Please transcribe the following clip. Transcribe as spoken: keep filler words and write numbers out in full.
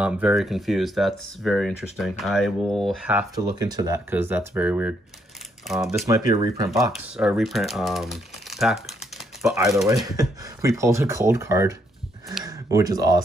I'm very confused. That's very interesting. I will have to look into that because that's very weird. Um, this might be a reprint box or a reprint um, pack, but either way, we pulled a gold card, which is awesome.